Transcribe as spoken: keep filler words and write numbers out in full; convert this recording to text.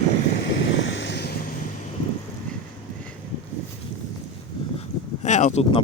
Е, отут на